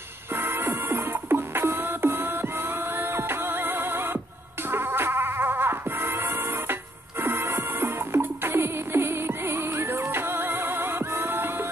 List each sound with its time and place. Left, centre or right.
0.3 s music: right